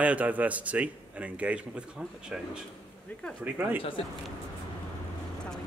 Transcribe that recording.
Biodiversity and engagement with climate change. Pretty good. Pretty great. Fantastic.